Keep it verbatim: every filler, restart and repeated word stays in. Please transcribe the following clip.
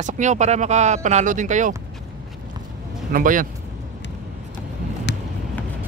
Pasok nyo para makapanalo din kayo. Ano ba yan?